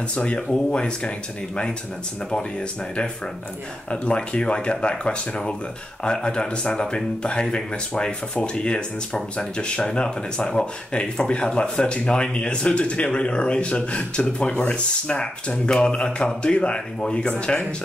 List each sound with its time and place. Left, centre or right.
0.1 s speech: left
3.9 s speech: left